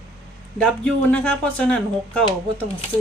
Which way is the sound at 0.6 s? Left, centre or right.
Centre.